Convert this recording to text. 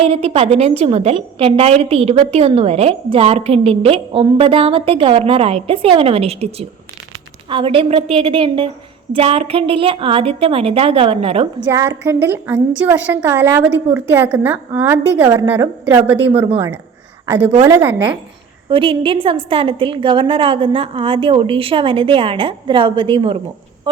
2015 മുതൽ 2021 വരെ ജാർഖണ്ഡിന്റെ ഒമ്പതാമത്തെ ഗവർണറായിട്ട് സേവനമനുഷ്ഠിച്ചു. അവിടെയും പ്രത്യേകതയുണ്ട്. ജാർഖണ്ഡിലെ ആദ്യത്തെ വനിതാ ഗവർണറും ജാർഖണ്ഡിൽ 5 വർഷം കാലാവധി പൂർത്തിയാക്കുന്ന ആദ്യ ഗവർണറും ദ്രൗപദി മുർമുവാണ്. അതുപോലെ തന്നെ ഒരു ഇന്ത്യൻ സംസ്ഥാനത്തിൽ ഗവർണറാകുന്ന ആദ്യ ഒഡീഷ വനിതയാണ് ദ്രൗപദി മുർമു.